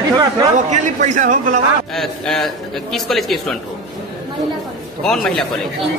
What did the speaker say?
अकेले पैसा हो बोला। किस कॉलेज के स्टूडेंट हो? कौन महिला कॉलेज?